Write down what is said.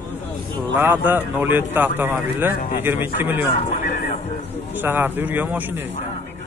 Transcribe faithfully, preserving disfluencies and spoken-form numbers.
Lada nol yetti avtomobili yigirma ikki million. Shaharda yurgan mashina ekan.